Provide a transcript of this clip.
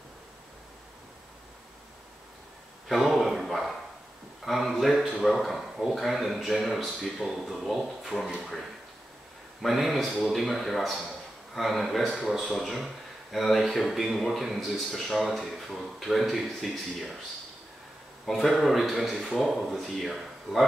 Hello everybody. I'm glad to welcome all kind and generous people of the world from Ukraine. My name is Volodymyr Herasymov. I'm a vascular surgeon and I have been working in this specialty for 26 years. On February 24 of this year,